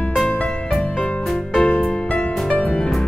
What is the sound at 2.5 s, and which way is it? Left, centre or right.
Music, left.